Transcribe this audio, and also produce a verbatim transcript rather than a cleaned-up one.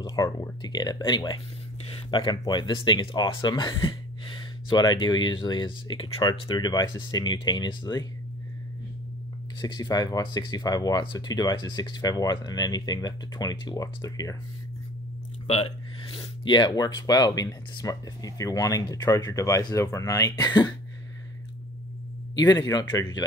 Hard work to get it. But anyway, back on point. This thing is awesome. So what I do usually is it could charge three devices simultaneously. sixty-five watts, sixty-five watts. So two devices, sixty-five watts, and anything up to twenty-two watts through here. But yeah, it works well. I mean, it's a smart if, if you're wanting to charge your devices overnight. Even if you don't charge your devices.